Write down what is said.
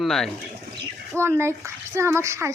নাই। অন্যায় খাচ্ছে আমার।